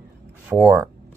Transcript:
For.